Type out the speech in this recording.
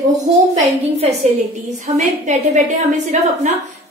Home banking facilities, हमें बैठे बैठे हमें सिर्फ अपना